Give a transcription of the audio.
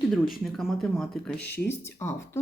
Підручника "Математика 6", автор.